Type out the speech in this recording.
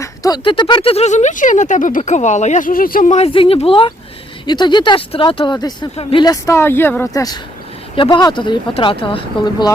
То ти тепер зрозумів, що я на тебе бикувала? Я ж вже в цьому магазині була і тоді теж втратила десь, напевно, біля 100 євро теж. Я багато тоді потратила, коли була.